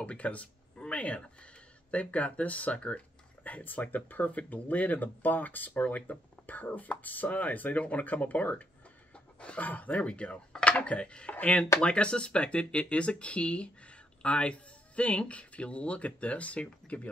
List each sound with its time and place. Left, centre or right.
0.0 s speech: left